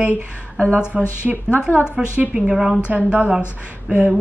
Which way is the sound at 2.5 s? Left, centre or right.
Centre.